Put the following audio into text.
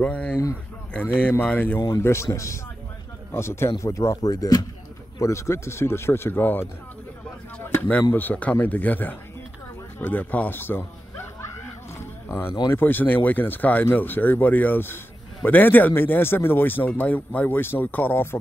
Going and they minding your own business. That's a 10-foot drop right there. But it's good to see the Church of God members are coming together with their pastor. And the only person they ain't waking is Kai Mills. Everybody else. But they didn't tell me, they didn't send me the voice note. My voice note cut off from.